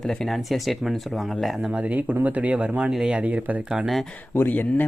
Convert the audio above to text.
financial ஸ்டேட்மெண்ட்னு சொல்லுவாங்கல்ல, அந்த மாதிரி குடும்பத்துடைய வருமான நிலையை அதிகரிப்பதற்கான ஒரு என்ன